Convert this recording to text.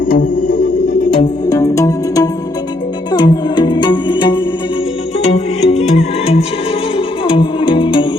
(no speech)